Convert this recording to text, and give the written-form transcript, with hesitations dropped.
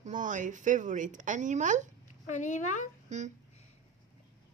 My favorite animal. Animal.